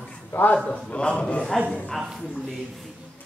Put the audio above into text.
Kado. Abdulhadi afu mlevi.